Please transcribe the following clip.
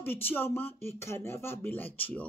Be Chioma, it can never be like Chioma.